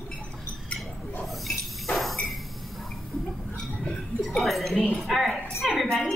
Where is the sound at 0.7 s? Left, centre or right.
Centre.